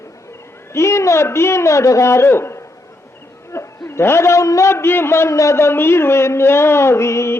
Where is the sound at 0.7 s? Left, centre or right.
Left.